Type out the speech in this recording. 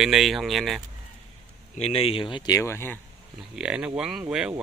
Mini không nha anh em. Mini thì phải chịu rồi ha. Rễ nó quấn quéo.